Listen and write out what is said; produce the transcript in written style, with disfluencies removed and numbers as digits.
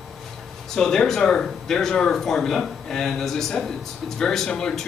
So there's our formula, and as I said, it's very similar to